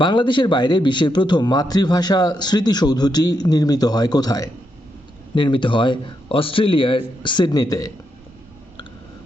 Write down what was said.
বাংলাদেশের বাইরে বিশ্বের প্রথম মাতৃভাষা স্মৃতিসৌধটি নির্মিত হয় কোথায়? নির্মিত হয় অস্ট্রেলিয়ার সিডনিতে।